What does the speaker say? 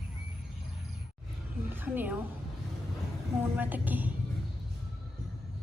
ข้าวเหนียว มูนไว้ตะกี้